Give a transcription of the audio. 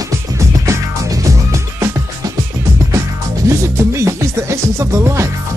Music to me is the essence of the life.